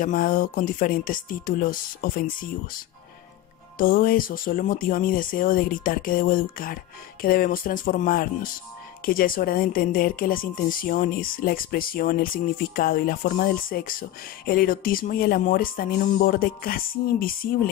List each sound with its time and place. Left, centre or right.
0.0 s speech: left